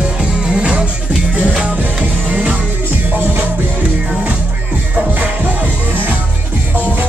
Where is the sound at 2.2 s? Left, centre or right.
Right.